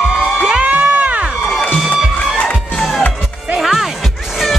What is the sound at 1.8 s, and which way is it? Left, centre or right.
Music, centre.